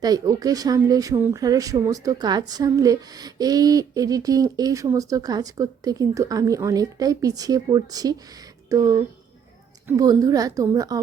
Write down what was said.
তাই ওকে সামলে, সংসারের সমস্ত কাজ সামলে, এই এডিটিং, এই সমস্ত কাজ করতে কিন্তু আমি অনেকটাই পিছিয়ে পড়ছি। তো বন্ধুরা, তোমরা।